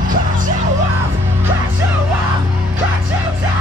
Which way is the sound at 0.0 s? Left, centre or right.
Right.